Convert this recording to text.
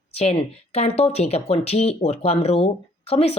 เช่น การโต้เถียงกับคนที่อวดความรู้ เขาไม่ส